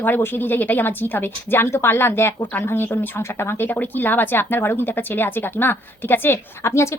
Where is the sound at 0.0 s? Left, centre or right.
Left.